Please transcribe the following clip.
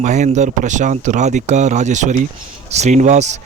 Mahender, Prashanth, Radhika, Rajeshwari, Srinivas.